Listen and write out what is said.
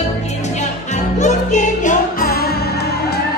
Look in your eyes, look in your eyes.